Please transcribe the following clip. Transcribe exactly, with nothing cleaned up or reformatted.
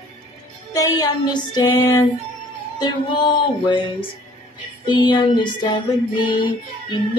They understand their always. They understand with me. You